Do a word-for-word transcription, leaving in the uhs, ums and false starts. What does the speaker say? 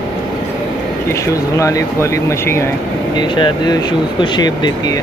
ये शूज़ बनाने वाली मशीन है, ये शायद शूज़ को शेप देती है।